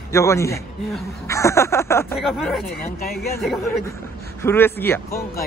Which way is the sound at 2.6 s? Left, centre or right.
Left.